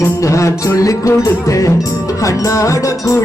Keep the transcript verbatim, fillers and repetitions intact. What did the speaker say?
நான் சொல்லிக் கொடுத்தேன் அன்னாட.